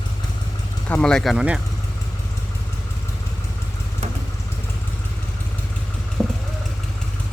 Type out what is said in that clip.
ทำอะไรกันวะเนี่ย